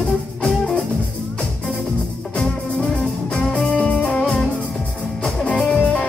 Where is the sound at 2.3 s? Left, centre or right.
Left.